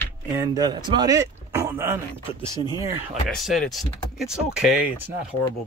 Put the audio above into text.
And that's about it. Hold on, I can put this in here. Like I said, it's okay. It's not horrible.